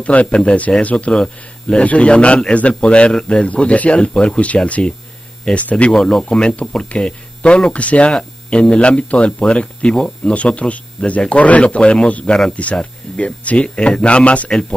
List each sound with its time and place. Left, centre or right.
0.0 s speech: left
5.9 s speech: centre
6.5 s speech: left
9.9 s speech: centre
10.3 s speech: left